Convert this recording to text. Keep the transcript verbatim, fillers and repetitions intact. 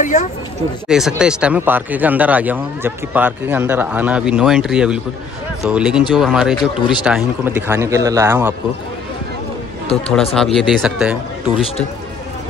देख सकते हैं इस टाइम मैं पार्क के अंदर आ गया हूँ, जबकि पार्क के अंदर आना अभी नो एंट्री है बिल्कुल। तो लेकिन जो हमारे जो टूरिस्ट आए हैं इनको मैं दिखाने के लिए लाया हूँ आपको। तो थोड़ा सा आप ये देख सकते हैं टूरिस्ट।